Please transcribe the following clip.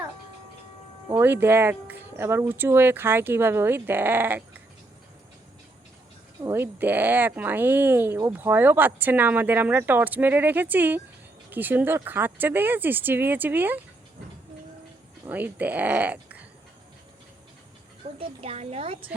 ওই দেখ, আবার উঁচু হয়ে খায় কিভাবে, ওই দেখ, ওই দেখ মাহি, ও ভয়ও পাচ্ছে না আমাদের, আমরা টর্চ মেরে রেখেছি। কি সুন্দর খাচ্ছে দেখেছিস, চিবিয়ে চিবিয়ে। ওই দেখ। ওদের ডানা আছে।